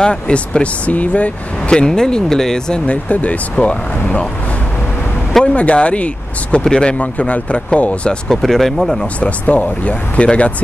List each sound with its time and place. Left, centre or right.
0.0 s speech: centre
1.7 s speech: centre
2.9 s speech: left
5.4 s speech: left
8.4 s speech: centre
9.2 s speech: left